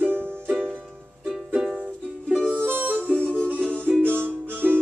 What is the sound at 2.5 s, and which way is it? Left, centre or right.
Music, right.